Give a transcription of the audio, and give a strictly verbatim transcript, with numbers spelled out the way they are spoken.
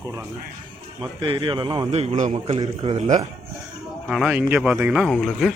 கூடுறாங்க. மற்ற ஏரியாவிலலாம் வந்து இவ்வளோ மக்கள் இருக்கிறதில்ல. ஆனால் இங்கே பார்த்தீங்கன்னா உங்களுக்கு.